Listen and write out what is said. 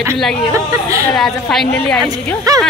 भेट्नु लागि हो, तर आज फाइनली आइपुग्यो।